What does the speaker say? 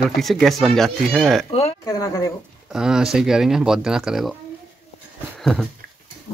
रोटी से गैस बन जाती है। कितना करेगा? हाँ सही कह रही हैं, बहुत देना करेगा।